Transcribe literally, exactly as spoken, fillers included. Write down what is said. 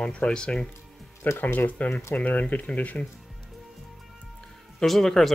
On pricing that comes with them when they're in good condition. Those are the cards.